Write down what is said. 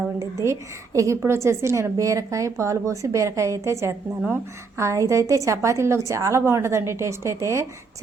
ఉండిద్ది. ఇక ఇప్పుడు వచ్చేసి నేను బీరకాయ పాలు పోసి బీరకాయ అయితే చేస్తున్నాను. ఇదైతే చపాతీల్లోకి చాలా బాగుంటుందండి టేస్ట్ అయితే.